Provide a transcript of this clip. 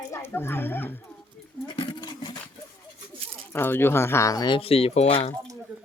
เราอยู่ห่างๆนะ FC เพราะว่า